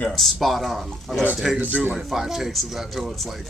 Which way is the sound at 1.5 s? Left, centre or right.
Right.